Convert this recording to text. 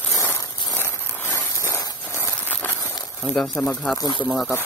Hanggang sa maghapon to mga.